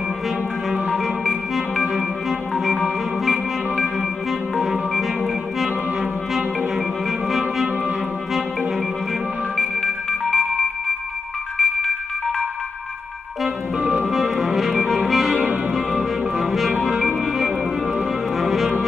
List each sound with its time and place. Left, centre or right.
0.7 s music: centre
2.5 s music: centre
7.1 s clarinet: centre
9.6 s music: centre
11.5 s music: centre
13.7 s music: right
14.0 s music: centre
14.9 s organ: centre
16.3 s music: centre
18.4 s music: centre